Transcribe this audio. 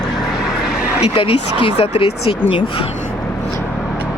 Італійський за 30 днів.